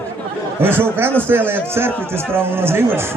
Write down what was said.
Ви що, окремо стояли, як в церкві, ти справа на зліва, чи що?